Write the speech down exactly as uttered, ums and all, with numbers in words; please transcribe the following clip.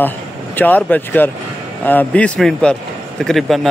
चार बजकर बीस मिनट पर तकरीबन।